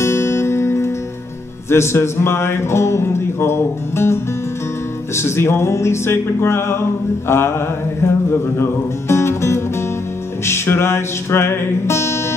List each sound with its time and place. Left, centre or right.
0.0 s music: left